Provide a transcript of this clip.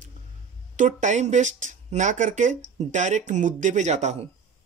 तो time waste ना करके डायरेक्ट मुद्दे पे जाता हूँ।